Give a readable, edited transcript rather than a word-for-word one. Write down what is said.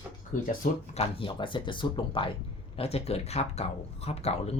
คือจะทรุดการเหี่ยวการเซ็ตจะทรุดลงไป แล้วจะเกิดคราบเก่าคราบเก่าเห